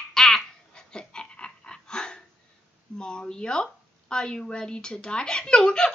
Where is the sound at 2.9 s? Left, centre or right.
Centre.